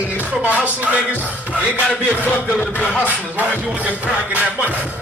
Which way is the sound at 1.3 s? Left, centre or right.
Right.